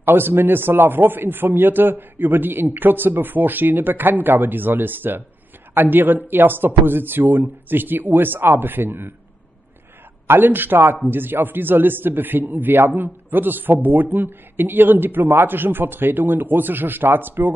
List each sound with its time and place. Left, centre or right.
0.0 s a man's voice: right
10.2 s a man's voice: right